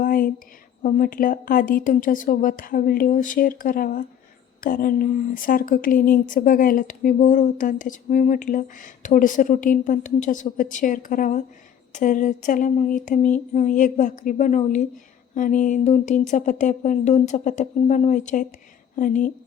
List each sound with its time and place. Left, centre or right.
0.0 s speech: left